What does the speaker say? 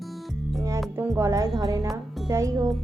একদম গলায় ধরে না। যাই হোক।